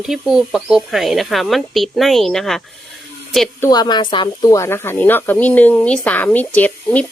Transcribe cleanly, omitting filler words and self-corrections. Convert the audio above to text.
ที่ปูประกบให้นะคะ มันติดในนะคะ 7 ตัวมา 3 ตัวนะคะ นี่เนาะก็มี1มี3มี7มี